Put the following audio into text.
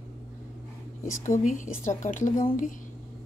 इसको भी इस तरह कट लगाऊंगी।